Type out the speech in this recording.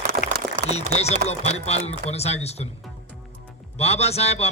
ఈ దేశంలో పరిపాలన కొనసాగిస్తున్నాం. బాబాసాహెబ్.